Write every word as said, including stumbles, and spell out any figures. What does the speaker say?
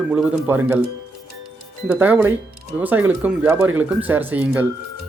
முழுவதும் பாருங்கள். இந்த தகவலை விவசாயிகளுக்கும் வியாபாரிகளுக்கும் ஷேர் செய்யுங்கள்.